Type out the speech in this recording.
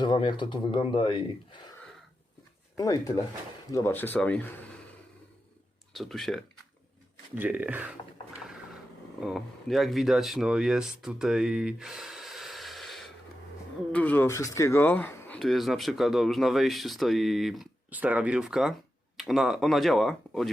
Wam, jak to tu wygląda i no i tyle. Zobaczcie sami, co tu się dzieje. O, jak widać, no jest tutaj dużo wszystkiego. Tu jest na przykład, o, już na wejściu stoi stara wirówka. Ona działa, o.